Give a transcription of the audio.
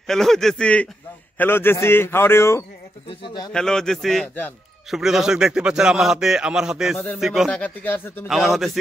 Hello Jessy, hello Jessy, how are you? Hello Jessy. সুপ্রিয় দর্শক দেখতে পাচ্ছেন আমার হাতে শিকল, আমার হাতে।